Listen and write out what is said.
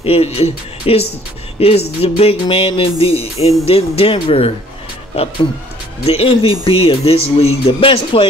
It's the big man in Denver, the MVP of this league, the best player.